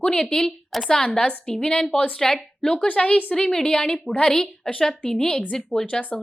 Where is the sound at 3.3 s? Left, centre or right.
Centre.